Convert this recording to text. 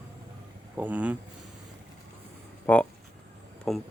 ผม เพาะ ผม